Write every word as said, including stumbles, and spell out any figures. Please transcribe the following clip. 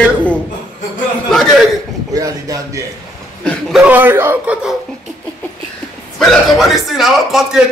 Cake o. Na cake. Oya, lead down there. No worry, I wan cut am. Make dem comot this thing, I wan cut cake.